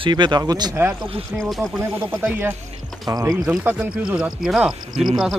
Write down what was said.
उसी पे था कुछ। है तो कुछ नहीं, वो तो अपने को तो पता ही है। हाँ। लेकिन जनता कंफ्यूज हो जाती है ना, जिनको ऐसा।